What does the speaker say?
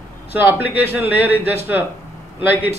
So application layer is just like it's